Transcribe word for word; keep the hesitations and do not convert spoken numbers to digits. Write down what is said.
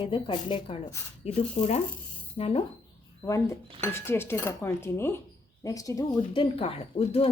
ಇದು ಕಡಲೆಕಾಳು, ಇದು ಕೂಡ ನಾನು ಒಂದು ಮುಷ್ಟಿಯಷ್ಟೇ ತಗೊಳ್ತೀನಿ. ನೆಕ್ಸ್ಟ್ ಇದು ಉದ್ದಿನ ಕಾಳು, ಉದ್ದು.